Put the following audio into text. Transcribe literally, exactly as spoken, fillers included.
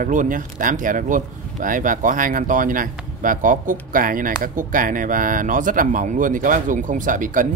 Luôn nhá, tám thẻ được luôn. Đấy, và có hai ngăn to như này và có cúc cài như này, các cúc cài này và nó rất là mỏng luôn thì các bác dùng không sợ bị cấn.